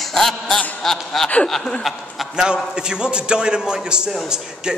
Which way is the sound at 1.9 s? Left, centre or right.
Centre.